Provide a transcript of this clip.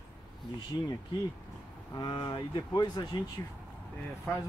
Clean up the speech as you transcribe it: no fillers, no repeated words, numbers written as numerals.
De gin aqui. E depois a gente faz.